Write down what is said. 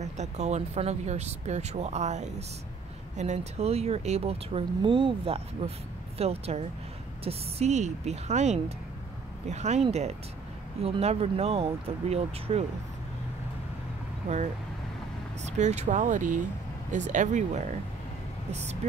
That go in front of your spiritual eyes. And until you're able to remove that filter to see behind it, you'll never know the real truth. Where spirituality is everywhere. The